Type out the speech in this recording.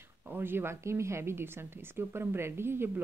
और ये वाकई में है भी डिसेंट। इसके ऊपर एम्ब्रॉयडरी है, ये।